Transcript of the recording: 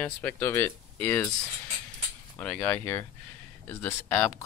Aspect of it is what I got here is this app.